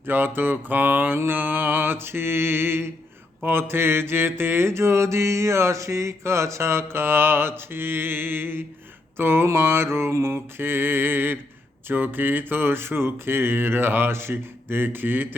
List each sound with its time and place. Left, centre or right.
0.0 s mantra: right